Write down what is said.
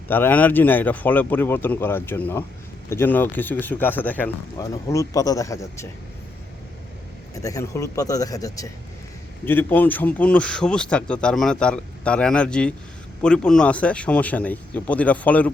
তার এনার্জি নাই এটা ফলে পরিবর্তন করার জন্য। এজন্য কিছু কিছু গাছে দেখেন মানে হলুদ পাতা দেখা যাচ্ছে, দেখেন হলুদ পাতা দেখা যাচ্ছে। যদি সম্পূর্ণ সবুজ থাকতো তার মানে তার এনার্জি পরিপূর্ণ আছে, সমস্যা নেই। প্রতিটা ফলের।